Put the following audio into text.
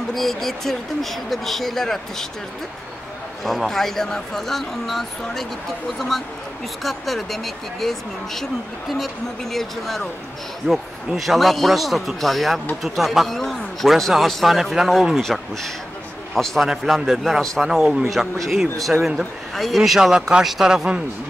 Buraya getirdim. Şurada bir şeyler atıştırdık. Tamam. Taylan'a falan. Ondan sonra gittik. O zaman üst katları demek ki gezmemişim. Bütün hep mobilyacılar olmuş. Yok, inşallah Ama iyi olmuş. burası da tutar ya. Bu tutar. Bak Hayır, iyi olmuş. burası hastane falan olmayacakmış. Hastane falan dediler. Hastane olmayacakmış. İyi, sevindim. Hayır. İnşallah karşı tarafın.